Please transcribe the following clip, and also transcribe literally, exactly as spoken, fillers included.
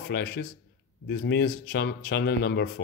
Flashes. This means channel number four.